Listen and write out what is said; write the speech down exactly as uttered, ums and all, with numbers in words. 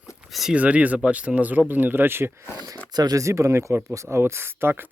Всі зарізи, бачите, у нас зроблені. До речі, це вже зібраний корпус, а от так.